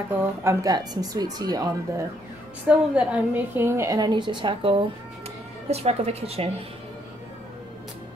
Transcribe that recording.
I've got some sweet tea on the stove that I'm making, and I need to tackle this wreck of a kitchen.